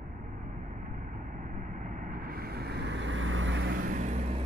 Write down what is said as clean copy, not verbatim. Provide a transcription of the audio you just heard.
(no speech)